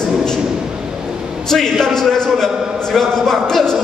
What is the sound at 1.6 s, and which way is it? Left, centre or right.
A man's voice, centre.